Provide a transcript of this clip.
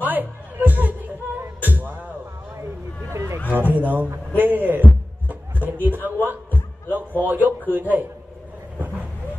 ไป ว้าว หาพี่น้อง นี่ แผ่นดินอังวะ เราขอยกคืนให้